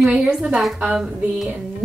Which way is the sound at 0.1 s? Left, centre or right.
Centre.